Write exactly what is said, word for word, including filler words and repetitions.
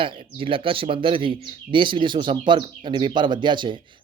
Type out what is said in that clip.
જિલ્લા કચ્છ બંદરેથી દેશ વિદેશનો સંપર્ક અને વેપાર વધ્યા છે.